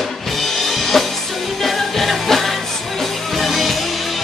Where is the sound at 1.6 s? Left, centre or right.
Centre.